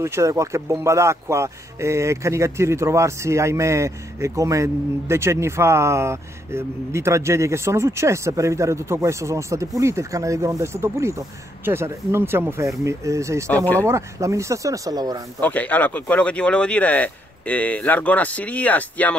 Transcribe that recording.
Succede qualche bomba d'acqua e Canicattì ritrovarsi, ahimè, come decenni fa, di tragedie che sono successe. Per evitare tutto questo sono state pulite, il canale di Gronda è stato pulito. Cesare, non siamo fermi, stiamo lavorando, l'amministrazione sta lavorando. Ok, allora quello che ti volevo dire è Largo Nassiria, stiamo